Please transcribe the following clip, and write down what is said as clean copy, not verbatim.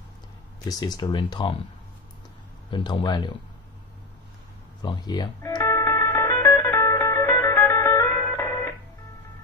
This is the ringtone value from here.